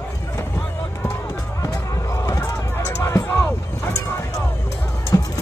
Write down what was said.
Everybody go! Everybody go!